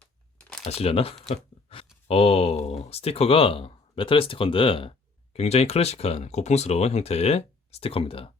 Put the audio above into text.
아시려나? 스티커가 메탈 스티커인데 굉장히 클래식한 고풍스러운 형태의 스티커입니다.